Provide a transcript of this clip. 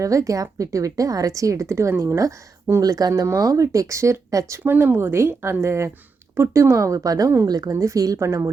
Gap விட்டு விட்டு அரைச்சி எடுத்துகிட்டு வந்தீங்கன்னா உங்களுக்கு அந்த மாவு டெக்ஸ்சர் டச் பண்ணும்போதே அந்த புட்டு மாவு பதம் உங்களுக்கு வந்து ஃபீல் பண்ண முடியும்.